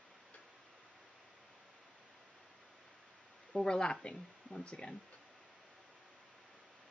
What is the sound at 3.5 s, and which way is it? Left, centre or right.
Speech, centre.